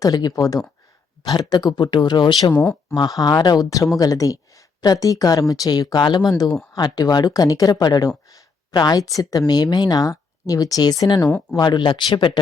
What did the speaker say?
తొలగిపోదు. భర్తకు పుట్టు రోషము మహారౌద్రము గలది. ప్రతీకారము చేయు కాలమందు అట్టివాడు కనికరపడడు. ప్రాయశ్చిత్తమేమైనా నీవు చేసినను వాడు లక్ష్యపెట్టడు.